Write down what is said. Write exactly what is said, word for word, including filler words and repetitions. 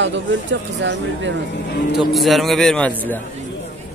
Savdo bo'lib to'qqiz yarim bermadim. To'qqiz yarimga bermadingizlar.